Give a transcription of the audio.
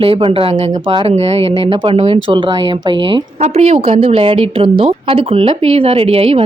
Play பண்ணுறாங்க. இங்கே பாருங்கள், என்ன என்ன பண்ணுவேன்னு சொல்கிறான் என் பையன். அப்படியே உட்காந்து விளையாடிட்டு இருந்தோம். அதுக்குள்ளே பீஸா ரெடியாகி.